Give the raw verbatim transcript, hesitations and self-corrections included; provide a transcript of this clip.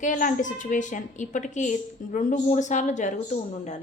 ఒకేలాంటి సిచ్యువేషన్ ఇప్పటికీ రెండు మూడు సార్లు జరుగుతూ ఉండుండాలి.